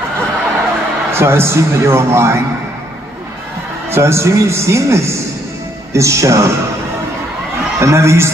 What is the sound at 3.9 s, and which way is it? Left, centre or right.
A man's voice, right.